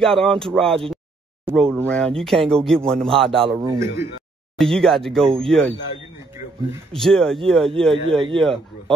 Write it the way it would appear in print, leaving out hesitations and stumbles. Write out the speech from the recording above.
Got an entourage and rolling around. You can't go get one of them high dollar rooms. You got to go, yeah.